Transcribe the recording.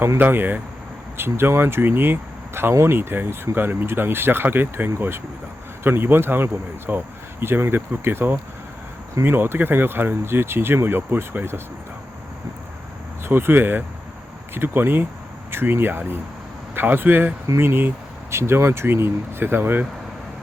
정당의 진정한 주인이 당원이 된 순간을 민주당이 시작하게 된 것입니다. 저는 이번 상황을 보면서 이재명 대표께서 국민을 어떻게 생각하는지 진심을 엿볼 수가 있었습니다. 소수의 기득권이 주인이 아닌 다수의 국민이 진정한 주인인 세상을